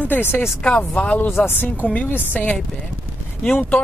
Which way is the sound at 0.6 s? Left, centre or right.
Left.